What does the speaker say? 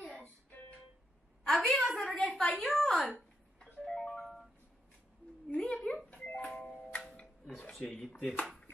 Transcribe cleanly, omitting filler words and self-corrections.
Amigos, en español. Ne yapıyor? Hiçbir şey gitti.